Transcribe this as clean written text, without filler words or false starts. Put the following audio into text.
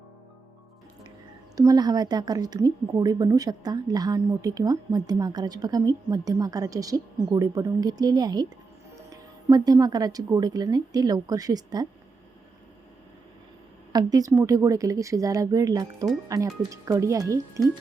तुम्हाला हव्या त्या आकाराचे तुम्ही गोळे बनवू शकता, लहान, मोठे किंवा मध्यम आकाराचे. बघा, मी मध्यम आकाराचे असे गोळे बनवून घेतलेले आहेत. मध्यम आकाराचे गोळे केल्याने ते लवकर शिजतात. अगदीच मोठे गोळे केले की शिजायला वेळ लागतो आणि आपली जी कढी आहे ती.